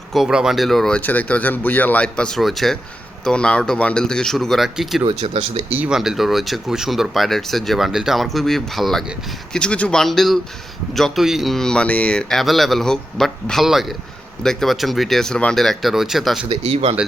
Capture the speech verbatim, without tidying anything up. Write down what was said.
Cobra বান্ডিলও রয়েছে, দেখতে পাচ্ছেন বুইয়া লাইট পাস রয়েছে। তো নারুটো বান্ডেল থেকে শুরু করা কী কী রয়েছে, তার সাথে এই বান্ডেলটা রয়েছে, খুবই সুন্দর পাইরেটসের যে বান্ডেলটা আমার খুবই ভালো লাগে। কিছু কিছু বান্ডেল যতই মানে অ্যাভেলেবেল হোক বাট ভাল লাগে। দেখতে পাচ্ছেন বিটিএসের বান্ডেল একটা রয়েছে, তার সাথে এই বান্ডেল।